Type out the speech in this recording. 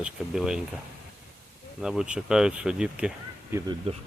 Біленька. Мабуть, чекають, що дітки підуть до школи.